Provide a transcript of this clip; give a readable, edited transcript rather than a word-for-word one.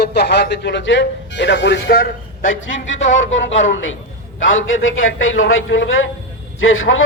হারাতে চলেছে, এটা পরিষ্কার। তাই চিন্তিত হওয়ার কোনো কারণ নেই। কালকে থেকে একটাই লড়াই চলবে, যে সমস্ত।